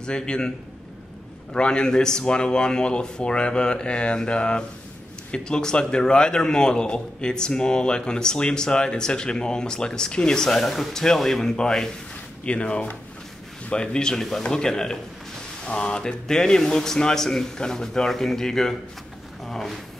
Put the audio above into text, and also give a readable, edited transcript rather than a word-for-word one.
They've been running this 101 model forever, and it looks like the Rider model, it's more like on the slim side. It's actually more almost like a skinny side. I could tell even by, you know, by visually, by looking at it. The denim looks nice and kind of a dark indigo.